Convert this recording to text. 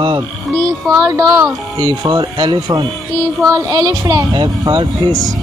Dog. D for dog. E for elephant. E for elephant. F for fish.